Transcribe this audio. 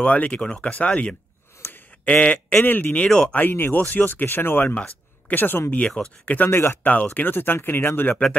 Probable que conozcas a alguien. En el dinero hay negocios que ya no van más, que ya son viejos, que están desgastados, que no te están generando la plata.